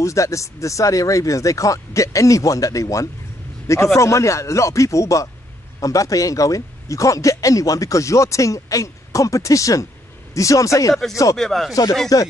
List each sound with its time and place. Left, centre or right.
0.0 s a man's voice: left
11.3 s speech: centre
12.1 s a man's voice: left